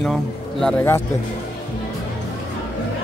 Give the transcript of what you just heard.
No, la regaste.